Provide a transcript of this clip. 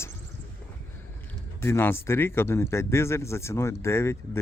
12 рік, 1,5 дизель за ціною 9.